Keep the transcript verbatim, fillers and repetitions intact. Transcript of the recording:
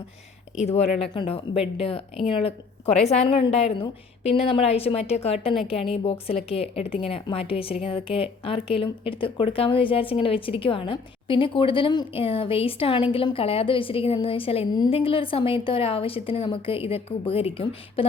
ഇതുപോലുള്ളതൊക്കെ ഉണ്ടോ, ബെഡ്, ഇങ്ങനെയുള്ള കുറേ സാധനങ്ങളുണ്ടായിരുന്നു. പിന്നെ നമ്മൾ അഴിച്ചു മാറ്റിയ കേർട്ടനൊക്കെയാണ് ഈ ബോക്സിലൊക്കെ എടുത്തിങ്ങനെ മാറ്റി വെച്ചിരിക്കുന്നത്. അതൊക്കെ ആർക്കെങ്കിലും എടുത്ത് കൊടുക്കാമെന്ന് വിചാരിച്ചിങ്ങനെ വെച്ചിരിക്കുവാണ്. പിന്നെ കൂടുതലും വേസ്റ്റ് ആണെങ്കിലും കളയാതെ വെച്ചിരിക്കുന്നതെന്ന് വെച്ചാൽ എന്തെങ്കിലും ഒരു സമയത്ത് ഒരാവശ്യത്തിന് നമുക്ക് ഇതൊക്കെ ഉപകരിക്കും. ഇപ്പോൾ.